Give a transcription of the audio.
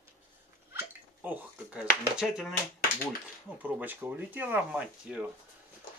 Ох, какая замечательный бульк. Ну, пробочка улетела, мать ее.